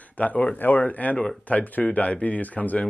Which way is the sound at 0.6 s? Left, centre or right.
Left.